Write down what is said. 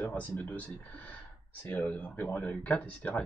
Racine de 2, c'est environ 1,4, etc.,